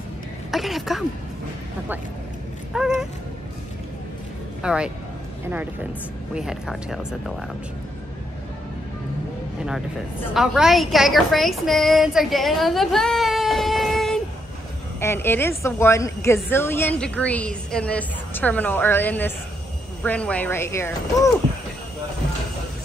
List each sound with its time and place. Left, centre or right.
0.5 s speech: centre
2.7 s speech: centre
4.6 s speech: centre
9.6 s a woman's voice: centre